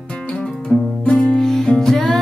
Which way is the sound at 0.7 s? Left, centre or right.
Left.